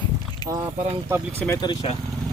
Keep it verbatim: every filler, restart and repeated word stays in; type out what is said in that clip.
Ah, parang public cemetery siya.